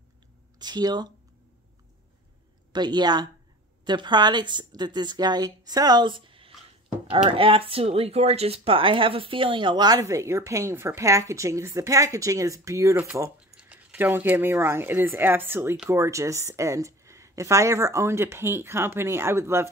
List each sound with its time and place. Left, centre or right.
0.6 s speech: centre
2.7 s speech: centre